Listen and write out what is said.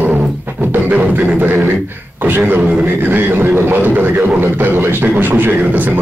ಬಂದೇ ಬರ್ತೀನಿ ಅಂತ ಹೇಳಿ ಖುಷಿಯಿಂದ ಬಂದಿದ್ದೀನಿ. ಇದೇ ಅಂದ್ರೆ ಇವಾಗ ಮಾತುಕತೆ ಕೇಳ್ಕೊಂಡು ನಗ್ತಾ ಇದ್ವಲ್ಲ, ಇಷ್ಟೇ ಖುಷಿ ಖುಷಿಯಾಗಿರುತ್ತೆ ಸಿನಿಮಾ.